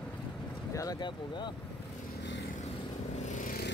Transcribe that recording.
ज़्यादा गैप हो गया।